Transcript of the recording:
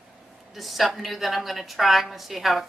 This is something new that I'm going to try. I'm going to see how it